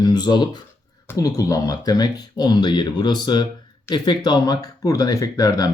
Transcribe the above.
Önümüzü alıp bunu kullanmak demek. Onun da yeri burası. Efekt almak. Buradan efektlerden.